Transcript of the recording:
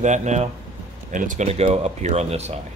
That now, and it's going to go up here on this eye.